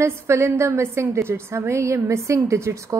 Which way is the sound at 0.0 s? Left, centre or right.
Right.